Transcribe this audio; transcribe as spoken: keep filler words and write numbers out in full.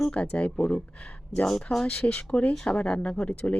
আর যাই পড়ুক। জল খাওয়া শেষ করেই আবার রান্নাঘরে চলে।